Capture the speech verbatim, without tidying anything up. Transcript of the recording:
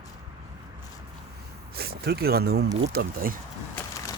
들깨가 너무 무겁답니다.